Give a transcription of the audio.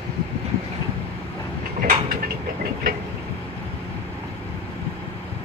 (no speech)